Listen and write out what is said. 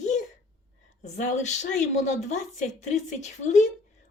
Їх залишаємо на 20-30 хвилин.